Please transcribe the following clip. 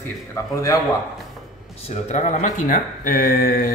Decir, el vapor de agua se lo traga la máquina.